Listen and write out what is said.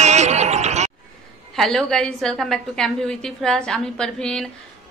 Hello guys, welcome back to Camp with Ifraz. আমি পারভিন।